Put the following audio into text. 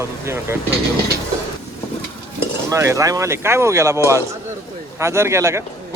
330 रुपये. नाही रायमाले काय भाव गेला भाऊ आज? 1000 गेला का?